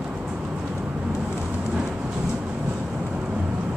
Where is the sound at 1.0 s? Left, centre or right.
Centre.